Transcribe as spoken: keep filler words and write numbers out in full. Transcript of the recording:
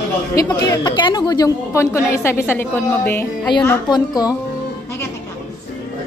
Be, paki, paki ano gud yung phone ko na isa, be, sa likod mo, be. Ayun, oh, phone ko. Teka, teka.